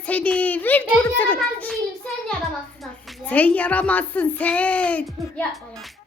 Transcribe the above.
Seni. Ver Ben diyorum sana. yaramaz değilim. Sen yaramazsın asıl ya. Sen yaramazsın sen. Dur yapma bak.